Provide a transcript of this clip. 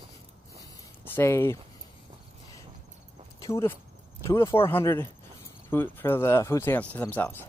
Say 200 to 400 for the food stamps to themselves.